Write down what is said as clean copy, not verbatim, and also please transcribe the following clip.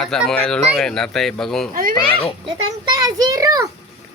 Bata, mga idol, no, kay natay bagong palaro. Natangtang zero.